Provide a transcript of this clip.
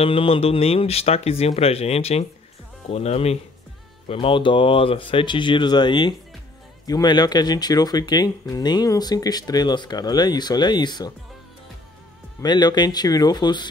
Não mandou nenhum destaquezinho pra gente, hein? Konami foi maldosa. 7 giros aí. E o melhor que a gente tirou foi quem? Nenhum 5 estrelas, cara. Olha isso, olha isso. O melhor que a gente tirou foi o